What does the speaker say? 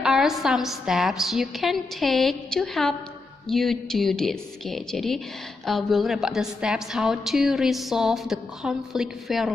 Are some steps you can take to help you do this. Oke, jadi we'll learn about the steps how to resolve the conflict.